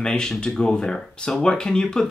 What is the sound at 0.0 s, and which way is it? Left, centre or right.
Speech, centre.